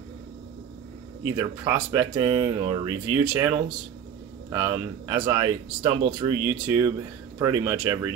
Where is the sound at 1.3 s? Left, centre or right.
Centre.